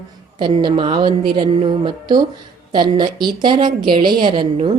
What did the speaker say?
ತನ್ನ ಮಾವಂದಿರನ್ನು ಮತ್ತು ತನ್ನ ಇತರ ಗೆಳೆಯರನ್ನು.